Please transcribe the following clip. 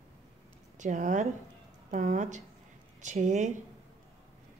4 5 6।